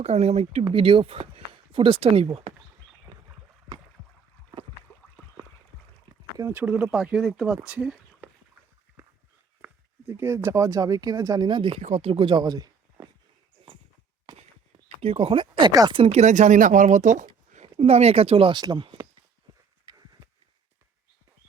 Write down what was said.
কারণ আমি একটু ভিডিও ফুটেজটা নিব। কেন ছোটো ছোটো পাখিও দেখতে পাচ্ছি। এদিকে যাওয়া যাবে কিনা জানি না, দেখি কতটুকু যাওয়া যায়। কেউ কখনো একা আসছেন কিনা জানি না আমার মতো, কিন্তু আমি একা চলে আসলাম।